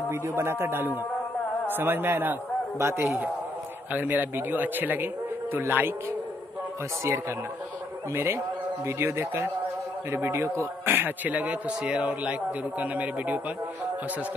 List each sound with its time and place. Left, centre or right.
0.4 s speech: right
3.9 s a man's voice: right
8.1 s a man's voice: right